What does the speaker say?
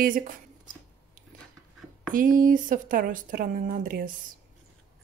И со второй стороны надрез.